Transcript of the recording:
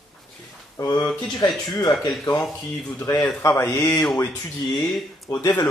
Que dirais-tu à quelqu'un qui voudrait travailler ou étudier ou développer?